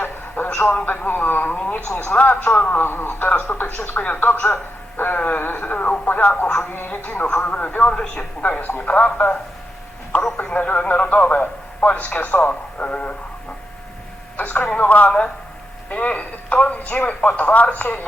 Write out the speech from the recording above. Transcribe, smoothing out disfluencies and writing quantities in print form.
Rządy nic nie znaczą, teraz tutaj wszystko jest dobrze, u Polaków i Litwinów wiąże się, to jest nieprawda. Grupy narodowe polskie są dyskryminowane i to widzimy otwarcie.